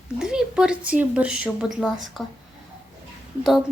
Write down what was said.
Дві порції борщу, будь ласка. Добре.